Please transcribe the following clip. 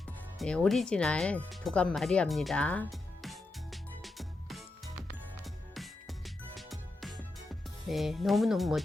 네, 오리지널 도감 마리아입니다. 네, 너무너무.